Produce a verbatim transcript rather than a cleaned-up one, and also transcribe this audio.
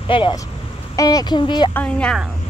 It is. And it can be a noun.